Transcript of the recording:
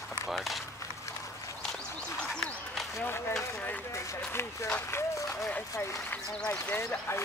A budge. No offense or anything, but I'm pretty sure if I did, I